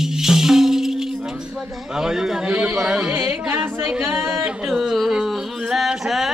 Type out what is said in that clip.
बाबा यो करायो।